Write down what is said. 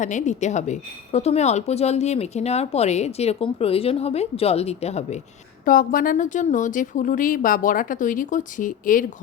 দিতে হবে। প্রথমে অল্প জল দিয়ে মেখে নেওয়ার পরে যেরকম প্রয়োজন হবে জল দিতে হবে। টক বানানোর জন্য যে ফুলুরি বা বড়াটা তৈরি করছি এর